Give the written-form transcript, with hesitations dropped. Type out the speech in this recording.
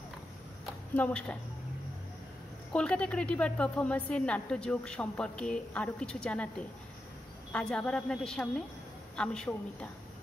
নমস্কার। Kolkata creative art পারফরম্যান্সের নাট্যযোগ সম্পর্কে আরও কিছু জানাতে আজ আবার আপনাদের সামনে আমি সৌমিতা।